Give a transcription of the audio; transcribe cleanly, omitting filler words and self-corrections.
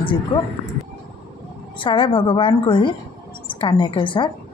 जी को, सारे भगवान को ही कान्हे के साथ।